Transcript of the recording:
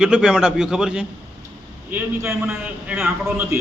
કેટલું પેમેન્ટ આપ્યું ખબર છે? એ બી કાંઈ મને એને આંકડો નથી.